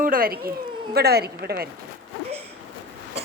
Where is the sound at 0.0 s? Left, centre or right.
Right.